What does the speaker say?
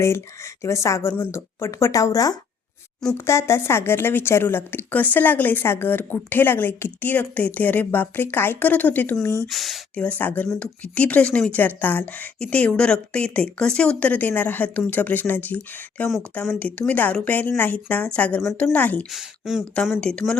तेव्हा सागर म्हणतो, पटपट आवरा. मुक्ता आता सागरला विचारू लागते, कसं लागलंय सागर, कुठे लागलंय, किती रक्त येते, अरे बापरे, काय करत होते तुम्ही? तेव्हा सागर म्हणतो, किती प्रश्न विचारताल, इथे एवढं रक्त येते, कसे उत्तर देणार आहात तुमच्या प्रश्नाची? तेव्हा मुक्ता म्हणते, तुम्ही दारू प्यायला नाहीत ना? सागर म्हणतो, नाही. मुक्ता म्हणते, तुम्हाला